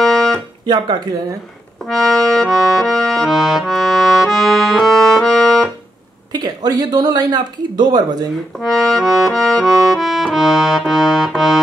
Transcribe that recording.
ये आपका आखिरी लाइन है, ठीक है। और ये दोनों लाइन आपकी दो बार बजेंगे।